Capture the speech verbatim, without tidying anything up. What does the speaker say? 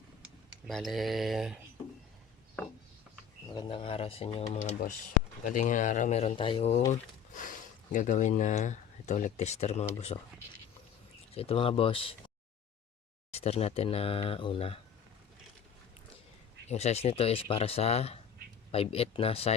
Bale, magandang araw sa inyo mga boss. Bale ngayong araw meron tayong gagawin na ito, leak tester mga boss. Oh. So ito mga boss, tester natin na una. Yung size nito is para sa five eight na size.